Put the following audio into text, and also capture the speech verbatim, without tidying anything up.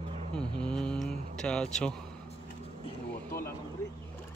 Uh-huh, chacho. Y se botó la lombriz.